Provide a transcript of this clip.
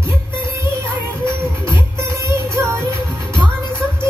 எத்தனை அழகு, எத்தனை ஜோறு, வானை சுற்றி.